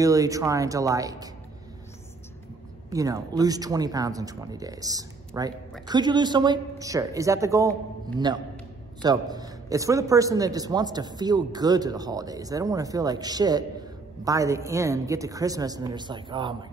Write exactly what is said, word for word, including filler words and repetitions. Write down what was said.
Really trying to like, you know, lose twenty pounds in twenty days, right? Right. Could you lose some weight? Sure. Is that the goal? No. So it's for the person that just wants to feel good through the holidays. They don't wanna feel like shit by the end, get to Christmas, and they're just like, oh my